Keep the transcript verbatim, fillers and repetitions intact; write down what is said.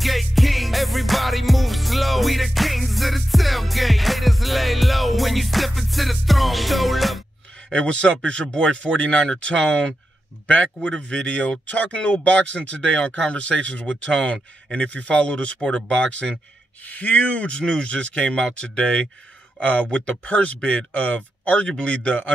Gate King. Everybody move slow. We the kings of the tailgate. Haters lay low when you step into the throne. Show love. Hey, what's up? It's your boy forty-niner Tone, back with a video, talking a little boxing today on Conversations with Tone. And if you follow the sport of boxing, huge news just came out today uh, with the purse bid of arguably the